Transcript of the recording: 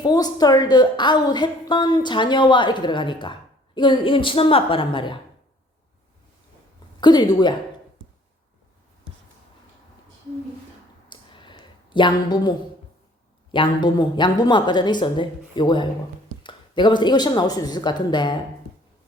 Fostered out 했던 자녀와 이렇게 들어가니까. 이건 친엄마 아빠란 말이야. 그들이 누구야? 양부모. 양부모. 양부모 아까 전에 있었는데 요거야, 요거. 내가 봤을 때 이거 시험 나올 수도 있을 것 같은데.